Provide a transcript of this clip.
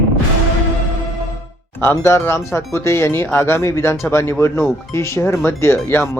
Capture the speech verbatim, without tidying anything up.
आमदार राम सातपुते यांनी आगामी विधानसभा निवडणूक ही शहर मध्य या.